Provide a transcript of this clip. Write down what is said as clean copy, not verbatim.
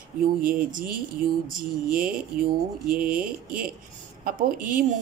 UAG, UGA, UAA. അപ്പോൾ ഈ